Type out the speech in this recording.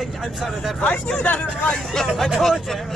I'm sorry, that I knew that it right. I told you.